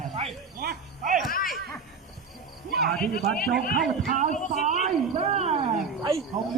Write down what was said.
มาที่บรรจงเข้าเท้าซ้ายแม่ เขา